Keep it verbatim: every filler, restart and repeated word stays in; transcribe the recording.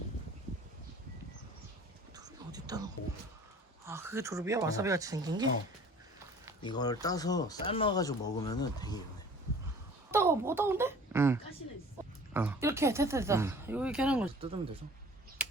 두릅이 어디 있다는 거? 아, 그게 두릅이야? 와사비 같이 생긴 게? 어. 이걸 따서 삶아가지고 먹으면은 되게 유명해. 따가워, 뭐 따가운데? 응. 어. 이렇게 됐어, 됐어. 이거 이렇게 하는 거지. 뜯으면 되죠.